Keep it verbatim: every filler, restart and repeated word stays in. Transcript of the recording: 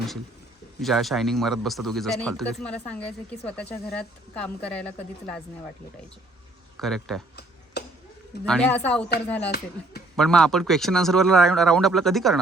सांगशील ज्या शायनिंग मारत बसतात उगीच फालतू? त्याने इतकंच मला सांगायचं की स्वतःच्या घरात काम करायला कधीच लाज नाही वाटली पाहिजे. करेक्ट आहे. भले असा अवतार झाला असेल. पण मग आपण क्वेश्चन आन्सरवर राऊंड आपला कधी करणार?